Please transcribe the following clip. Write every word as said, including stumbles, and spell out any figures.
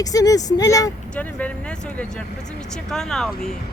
Neler? Canım benim ne söyleyecek? Bizim için kan ağlıyor.